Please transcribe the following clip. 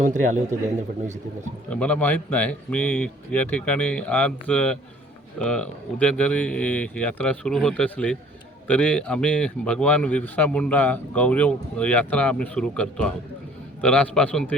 मुख्यमंत्री आले होते देवेंद्र फडणवीस इथे. मला माहीत नाही. मी या ठिकाणी आज उद्या जरी यात्रा सुरू होत असली तरी आम्ही भगवान बिरसा मुंडा गौरव यात्रा आम्ही सुरू करतो आहोत. तर आजपासून ती.